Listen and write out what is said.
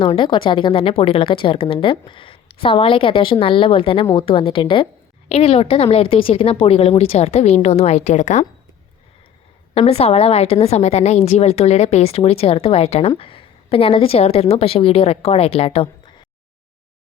കുറച്ചധികം തന്നെ പൊടികളൊക്കെ ചേർക്കുന്നുണ്ട്. സവാളയൊക്കെ അത്യാവശ്യം നല്ലപോലെ തന്നെ മൂത്ത് വന്നിട്ടുണ്ട്. ഇനിയിലോട്ട് നമ്മൾ എടുത്തു വെച്ചിരിക്കുന്ന പൊടികളും കൂടി ചേർത്ത് വീണ്ടും ഒന്ന് വഴറ്റിയെടുക്കാം. നമ്മൾ സവാള വഴറ്റുന്ന സമയത്ത് തന്നെ ഇഞ്ചി വെളുത്തുള്ളിയുടെ പേസ്റ്റും കൂടി ചേർത്ത് വഴറ്റണം. അപ്പോൾ ഞാനത് ചേർത്തിരുന്നു, പക്ഷേ വീഡിയോ റെക്കോർഡായിട്ടില്ല കേട്ടോ.